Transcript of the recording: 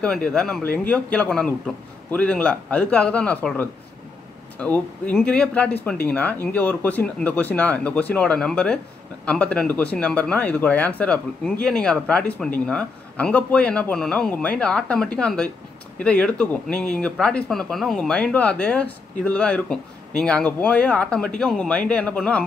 வேண்டியதாக நம்மளை எங்கேயோ கீழே கொண்டாந்து விட்டுரும். புரியுதுங்களா? அதுக்காக தான் நான் சொல்கிறது. இங்கேயே ப்ராக்டிஸ் பண்ணிட்டீங்கன்னா, இங்கே ஒரு கொஸ்டின், இந்த கொஸ்டினோட நம்பரு 52 கொஸ்டின் நம்பர்னா இதுக்கோட ஆன்சர் அப்படி இங்கேயே நீங்கள் அதை ப்ராக்டிஸ் பண்ணிட்டீங்கன்னா அங்கே போய் என்ன பண்ணணும்னா உங்கள் மைண்டு ஆட்டோமேட்டிக்காக அந்த இதை எடுத்துக்கும். நீங்கள் இங்கே ப்ராக்டிஸ் பண்ண பண்ண உங்கள் மைண்டும் அதே இதில் தான் இருக்கும். நீங்கள் அங்கே போய் ஆட்டோமேட்டிக்காக உங்கள் மைண்டே என்ன பண்ணும்?